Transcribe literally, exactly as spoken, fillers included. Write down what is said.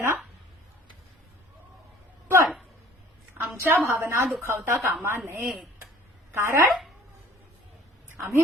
ना? पण आमच्या भावना दुखावता कामा नयेत, कारण आम्ही.